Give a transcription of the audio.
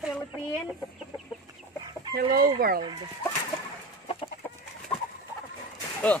Philippines. Hello world. Oh.